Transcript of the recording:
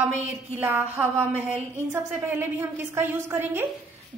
आमेर किला, हवा महल, इन सब से पहले भी हम किसका यूज करेंगे?